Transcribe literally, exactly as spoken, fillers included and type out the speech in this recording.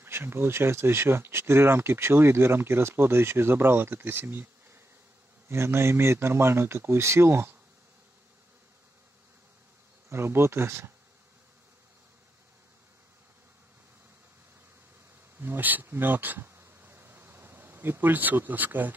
В общем, получается, еще четыре рамки пчелы и две рамки расплода еще и забрал от этой семьи. И она имеет нормальную такую силу. Работает. Носит мед. И пыльцу таскает.